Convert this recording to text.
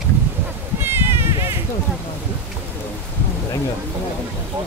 Länge.